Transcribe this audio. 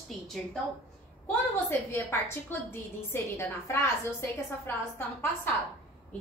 Teacher. Então, quando você vê a partícula did inserida na frase, eu sei que essa frase está no passado.